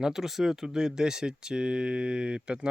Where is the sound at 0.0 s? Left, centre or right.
Centre.